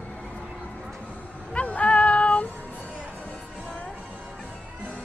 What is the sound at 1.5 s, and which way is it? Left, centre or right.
Music, left.